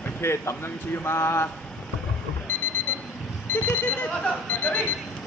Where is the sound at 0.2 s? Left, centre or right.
Left.